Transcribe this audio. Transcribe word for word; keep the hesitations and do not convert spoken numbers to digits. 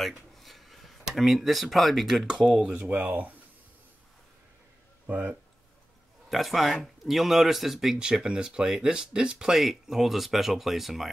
Like, I mean, this would probably be good cold as well, but that's fine. You'll notice this big chip in this plate. This, this plate holds a special place in my